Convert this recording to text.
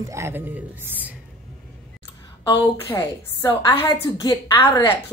Avenues. Okay, so I had to get out of that.